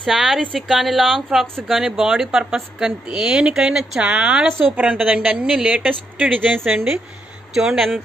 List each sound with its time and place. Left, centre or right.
0.0 s speech: centre
4.5 s speech: right
6.6 s speech: centre